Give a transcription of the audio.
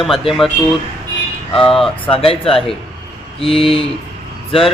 माध्यमातून सांगायचं आहे की जर.